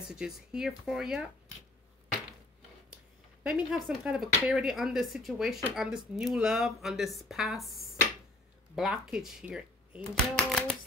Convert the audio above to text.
Messages here for you. Let me have some kind of a clarity on this situation, on this new love, on this past blockage here. Angels.